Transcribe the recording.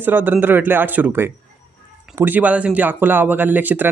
सर्वात दर भेटले 800 रुपये. पुढची बाजार समिती अकोला, आवक आलेली 193.